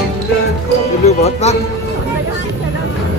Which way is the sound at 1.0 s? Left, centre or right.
Centre.